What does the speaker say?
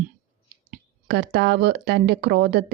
കർത്താവ് തന്റെ ക്രോധത്തെ.